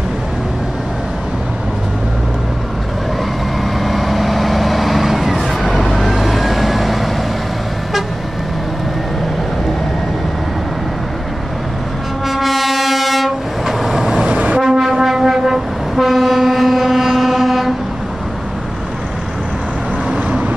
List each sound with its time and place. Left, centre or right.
3.8 s vehicle: centre
12.3 s train: centre
14.2 s train: right
14.6 s foghorn: centre
16.0 s train: centre